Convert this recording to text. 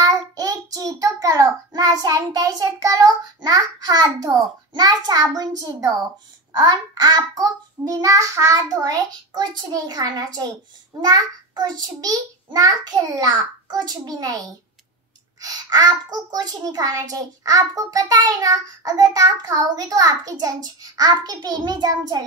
एक चीज तो करो, ना सैनिटाइजेशन करो, ना हाथ धो, ना साबुन से धो। और आपको बिना हाथ धोए कुछ नहीं खाना चाहिए, ना कुछ भी, ना खेलना, कुछ भी नहीं। आपको कुछ नहीं खाना चाहिए। आपको पता है ना, अगर आप खाओगे तो आपके पेट में जम चले।